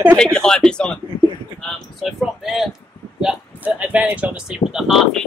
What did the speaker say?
Keep your high vis on. So from there, the advantage obviously with the half inch.